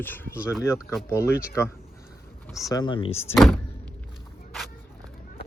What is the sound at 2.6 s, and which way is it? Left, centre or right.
Speech, centre.